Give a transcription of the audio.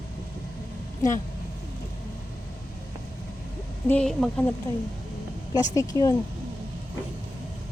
Na. Hindi, maghanap tayo. Plastic yun.